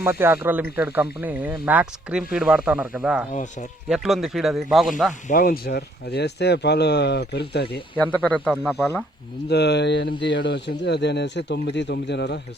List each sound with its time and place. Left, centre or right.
0.0 s speech: centre
3.3 s speech: left
3.8 s speech: centre
5.3 s speech: left
7.9 s speech: centre
9.5 s speech: left